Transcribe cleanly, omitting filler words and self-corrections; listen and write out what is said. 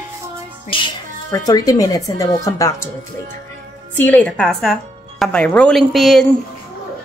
For 30 minutes, and then we'll come back to it later. See you later, pasta. I have my rolling pin.